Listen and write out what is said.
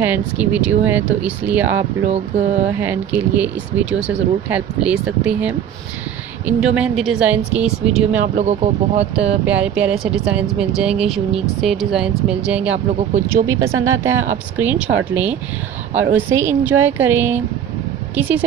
Hands की video है, तो इसलिए आप लोग हैंड के लिए इस वीडियो से ज़रूर हेल्प ले सकते हैं। इंडो मेहंदी डिज़ाइंस की इस वीडियो में आप लोगों को बहुत प्यारे प्यारे से डिज़ाइंस मिल जाएंगे, यूनिक से डिज़ाइंस मिल जाएंगे। आप लोगों को जो भी पसंद आता है आप स्क्रीनशॉट लें और उसे इंजॉय करें। किसी से।